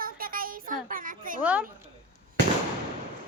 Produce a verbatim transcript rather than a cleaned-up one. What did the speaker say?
ते काही संपनाच आहे. ओम.